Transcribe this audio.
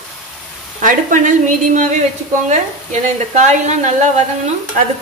அடுப்பணல் மீடியமாகவே வச்சுக்கோங்க, ஏன்னா இந்த காயெல்லாம் நல்லா வதங்கணும். அது.